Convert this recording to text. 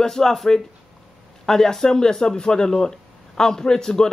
Were so afraid, and they assembled themselves before the Lord and prayed to God.